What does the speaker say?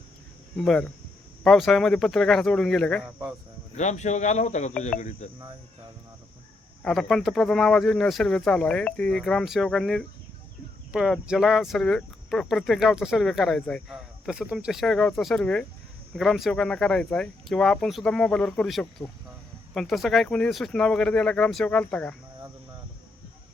बरं, पावसाळ्यामध्ये पत्र घरात ओढून गेलं काय? हा, पावसाळ्यामध्ये. ग्रामसेवक आला होता का तुझ्याकडे इथं? नाही इथं अजून आलं पण. आता पंतप्रधान आवास योजना सर्वे चालू आहे, ती ग्रामसेवकांनी ज्याला सर्वे प्रत्येक गावचा सर्वे करायचा आहे, तसं तुमच्या शेळगावचा सर्वे ग्रामसेवकांना करायचा आहे किंवा आपण सुद्धा मोबाईलवर करू शकतो. पण तसं काही कोणी सूचना वगैरे द्यायला ग्रामसेवक आलता का? नाही, अजून नाही आलं.